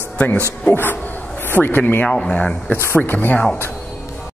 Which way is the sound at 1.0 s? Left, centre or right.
Left.